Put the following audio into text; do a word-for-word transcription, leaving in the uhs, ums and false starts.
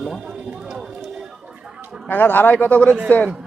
কাকা ধারায় কত করে দিচ্ছেন?